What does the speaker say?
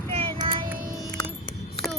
કે નહીં?